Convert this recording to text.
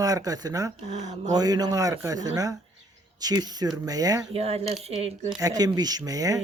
Arkasına, Ha, malın koyunun arkasına, çift sürmeye, Yayla seyir göçer. ekin biçmeye.